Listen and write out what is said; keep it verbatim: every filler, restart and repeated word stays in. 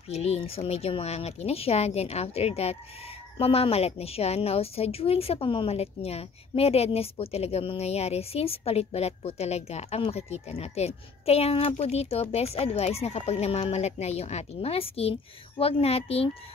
Peeling. So, medyo mangangati na siya. Then, after that, mamamalat na siya. Now, sa during sa pamamalat niya, may redness po talaga mangyayari since palit-balat po talaga ang makikita natin. Kaya nga po dito, best advice na kapag namamalat na yung ating mga skin, huwag nating